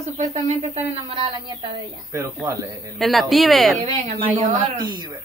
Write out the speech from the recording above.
Supuestamente estaba enamorada la nieta de ella. ¿Pero cuál? El Nativer. Sí, ven, el mayor. Nativer.